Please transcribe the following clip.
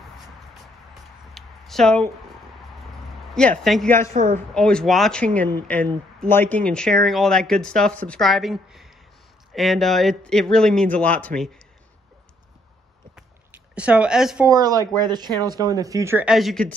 So, yeah, thank you guys for always watching and liking and sharing, all that good stuff, subscribing. And it really means a lot to me. So as for like where this channel is going in the future, as you could